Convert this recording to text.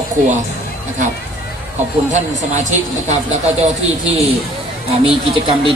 ครัวนะครับ ขอบคุณท่านสมาชิกนะครับ แล้วก็เจ้าหน้าที่ที่ มีกิจกรรมดี